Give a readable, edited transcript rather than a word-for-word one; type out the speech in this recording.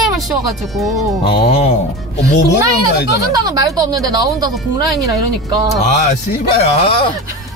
을 씌워가지고. 뭐 복라인에서 껴준다는 말도 없는데 나 혼자서 복라인이라 이러니까. 아, 씨발, 아.